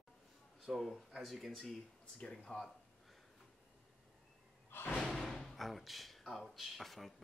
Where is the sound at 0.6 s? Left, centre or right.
Centre.